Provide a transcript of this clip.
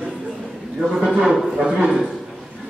Я бы хотел ответить.